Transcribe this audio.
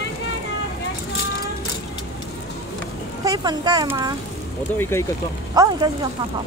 可以分开吗？我都一个一个装。哦，一个一个，好好。